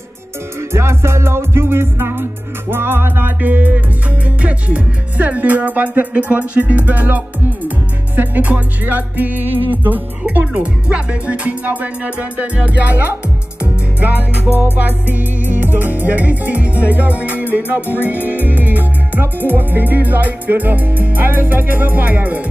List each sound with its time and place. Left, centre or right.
0.6 s music: right
17.8 s music: left
18.2 s music: right